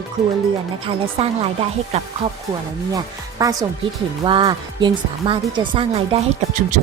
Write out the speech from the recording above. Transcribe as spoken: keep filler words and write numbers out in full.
ครัวเรือนนะคะ และสร้างรายได้ให้กับครอบครัวแล้วเนี่ยป้าทรงพิษเห็นว่ายังสามารถที่จะสร้างรายได้ให้กับชุมชน